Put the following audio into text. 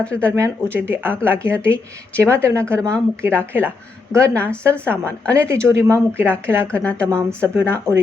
રાત્રિ દરમિયાન ઓચિંતી આગ લાગી હતી, જેમાં તેમના ઘરમાં મૂકી રાખેલા ઘરના સરસામાન અને તિજોરીમાં મૂકી રાખેલા ઘરના તમામ સભ્યોના.